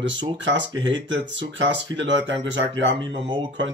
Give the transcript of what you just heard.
So krass gehatet, so krass. Viele Leute haben gesagt, ja, Mimamo Coin.